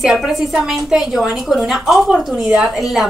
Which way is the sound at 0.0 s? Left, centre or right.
Centre.